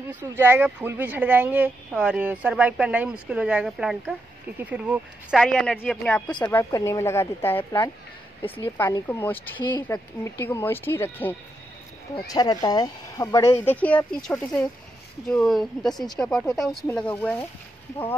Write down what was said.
भी सूख जाएगा, फूल भी झड़ जाएंगे और सर्वाइव करना ही मुश्किल हो जाएगा प्लांट का, क्योंकि फिर वो सारी एनर्जी अपने आप को सर्वाइव करने में लगा देता है प्लांट। इसलिए पानी को मोस्ट ही रख, मिट्टी को मोस्ट ही रखें तो अच्छा रहता है। और बड़े देखिए आप, ये छोटे से जो 10 इंच का पॉट होता है उसमें लगा हुआ है, बहुत।